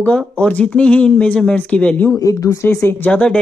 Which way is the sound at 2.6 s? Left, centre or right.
Left.